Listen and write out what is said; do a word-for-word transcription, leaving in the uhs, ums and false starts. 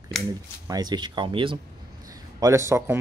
Querendo mais vertical mesmo. Olha só como